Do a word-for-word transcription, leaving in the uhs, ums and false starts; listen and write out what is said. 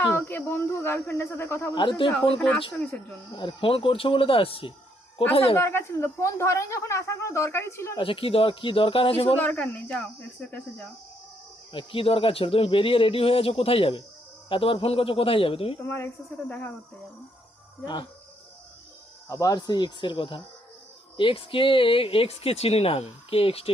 ওকে বন্ধু গার্লফ্রেন্ডের সাথে কথা বলতে যাও, আরে তুমি ফোন করছো। এখানে আসছো কিসের জন্য? আর ফোন করছো বলে তো আসছি। কোথায় যাবে? আসার দরকার ছিল না, ফোন ধরোনি যখন, আসার কোনো দরকারই ছিল না। আচ্ছা, কি দর কি দরকার আছে বলো? কিছু দরকার নেই, যাও এক্সের কাছে যাও। আর কি দরকার ছিল? তুমি বেরিয়ে রেডি হয়ে আছো, কোথায় যাবে? এতবার ফোন করছো, কোথায় যাবে তুমি? তোমার এক্সের সাথে দেখা করতে যাবো। আহ, আবার সেই এক্স এর কথা। এক্স কে? এক্স কে চিনি না আমি, কে এক্স?